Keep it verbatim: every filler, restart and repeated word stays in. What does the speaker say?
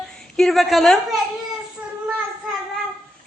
Yürü bakalım. Beni ısırma sana.